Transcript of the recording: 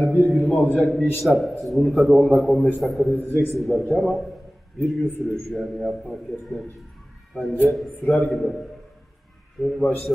Bir günümü alacak bir işlem. Siz bunu tabii 10 dakika 15 dakikada izleyeceksiniz belki ama bir gün sürüyor şu yani yapmak etmek bence sürer gibi. Şöyle bir başlayalım.